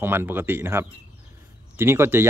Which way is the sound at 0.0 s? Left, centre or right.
Centre.